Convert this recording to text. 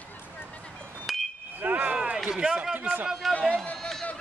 Nice. Give me some, give me some. Go, go, go, go, go, go, go.